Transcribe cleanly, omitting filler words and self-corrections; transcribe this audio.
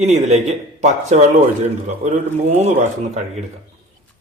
ഇനി ഇതിലേക്ക് പച്ചവെള്ളം ഒഴിച്ചിട്ടുണ്ടല്ലോ, ഒരു 3 പ്രാവശ്യം ഒന്ന് കഴുകിയെടുക്കാം.